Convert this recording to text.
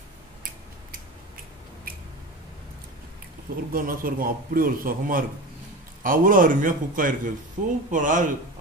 சொர்க்கம்னா சொர்க்கம், அப்படி ஒரு சுகமாக இருக்குது. அவ்வளோ அருமையாக குக் ஆகிருக்கு, சூப்பராக இருக்குது.